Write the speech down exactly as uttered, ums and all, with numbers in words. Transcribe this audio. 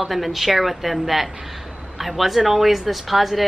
Them and share with them that I wasn't always this positive.